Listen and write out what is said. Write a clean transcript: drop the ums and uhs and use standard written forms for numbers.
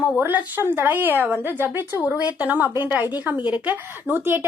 1,00,000 தடவை வந்து ஜபிச்சு உருவேத்தணும் அப்படின்ற ஐதீகம் இருக்கு. 108.